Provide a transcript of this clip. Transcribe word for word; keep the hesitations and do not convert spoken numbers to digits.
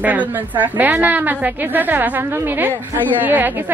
Vean, Los mensajes. Vean nada más, aquí está trabajando, miren. Y aquí está.